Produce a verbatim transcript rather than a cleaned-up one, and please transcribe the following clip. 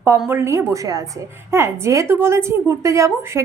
কম্বল নিয়ে বসে আছে। হ্যাঁ, যেহেতু বলেছি ঘুরতে যাব সে।